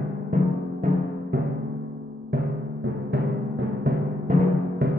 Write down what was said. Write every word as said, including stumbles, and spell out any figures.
(no speech)